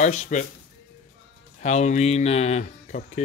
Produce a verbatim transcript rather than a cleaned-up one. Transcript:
But Halloween uh, cupcake.